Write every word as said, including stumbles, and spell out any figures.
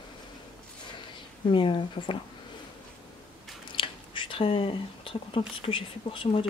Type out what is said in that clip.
Mais euh, enfin, voilà. Je suis très, très contente de ce que j'ai fait pour ce mois de